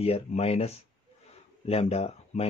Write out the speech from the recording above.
Here minus lambda.